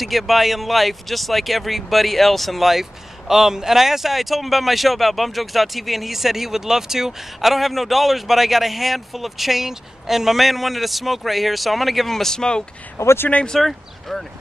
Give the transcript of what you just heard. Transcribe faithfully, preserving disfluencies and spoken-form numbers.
To get by in life, just like everybody else in life. Um, and I asked, I told him about my show about bum jokes dot T V, and he said he would love to. I don't have no dollars, but I got a handful of change, and my man wanted a smoke right here, so I'm gonna give him a smoke. And what's your name, sir? Ernie.